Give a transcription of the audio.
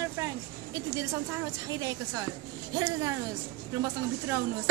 Friends, यति धेरै संसारमा छाइरहेको छ, हेरेर जानुहोस् र मसँग भित्र आउनुहोस्।